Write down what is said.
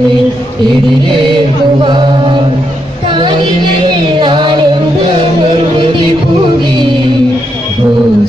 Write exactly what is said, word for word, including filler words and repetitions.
എതിരേൽക്കുവാൻ. താരികൾ ആനന്ദ നിർവൃതി പൂകി.